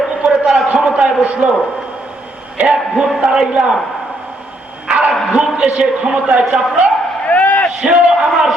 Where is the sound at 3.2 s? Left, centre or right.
Centre.